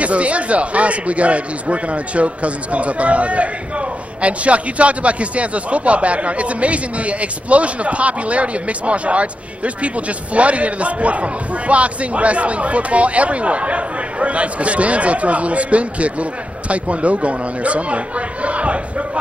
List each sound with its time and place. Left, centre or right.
0.0 s speech: right